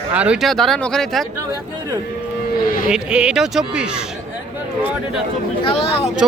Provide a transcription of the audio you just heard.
আর ওইটা দাঁড়ান, ওখানেই থাক। এটাও 24।